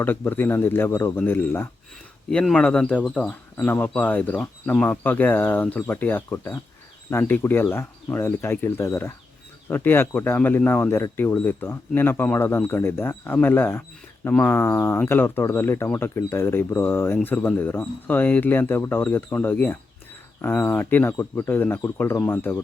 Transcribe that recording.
ತೋಟಕ್ಕೆ ಬರ್ತೀನಿ ಅಂದಿದ್ದು ಲೇಬರು ಬಂದಿರಲಿಲ್ಲ. ಏನು ಮಾಡೋದು ಅಂತ ಹೇಳ್ಬಿಟ್ಟು ನಮ್ಮಪ್ಪ ಇದ್ದರು. ನಮ್ಮ ಅಪ್ಪಗೆ ಒಂದು ಸ್ವಲ್ಪ ಟೀ ಹಾಕ್ಕೊಟ್ಟೆ. ನಾನು ಟೀ ಕುಡಿಯೋಲ್ಲ. ನೋಡಿ, ಅಲ್ಲಿ ಕಾಯಿ ಕೀಳ್ತಾ ಇದ್ದಾರೆ. So tea ಹಾಕ್ಕೊಟ್ಟೆ. ಆಮೇಲೆ ಇನ್ನೂ ಒಂದೆರಡು ಟೀ ಉಳಿದಿತ್ತು. ಇನ್ನೇನಪ್ಪ ಮಾಡೋದು ಅಂದ್ಕೊಂಡಿದ್ದೆ. ಆಮೇಲೆ ನಮ್ಮ ಅಂಕಲ್ ಅವ್ರ ತೋಟದಲ್ಲಿ ಟೊಮೊಟೊ ಕೀಳ್ತಾಯಿದ್ರು. ಇಬ್ಬರು ಹೆಂಗಸರು ಬಂದಿದ್ದರು. ಸೊ ಇರಲಿ ಅಂತ ಹೇಳ್ಬಿಟ್ಟು ಅವ್ರಿಗೆ ಎತ್ಕೊಂಡೋಗಿ ಟೀನ ಕೊಟ್ಬಿಟ್ಟು, ಇದನ್ನು ಕುಡ್ಕೊಳ್ರಮ್ಮ ಅಂತ ಹೇಳ್ಬಿಟ್ಟು.